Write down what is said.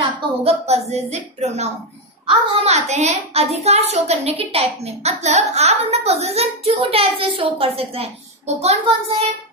आपका होगा possessive pronoun. अब हम आते हैं अधिकार शो करने के टाइप में, मतलब आप अपना possession to type से शो कर सकते हैं। वो कौन कौन से हैं?